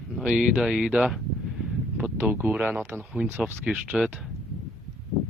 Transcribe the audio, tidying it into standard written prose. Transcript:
No i idę, idę pod tą górę, no ten huńcowski szczyt.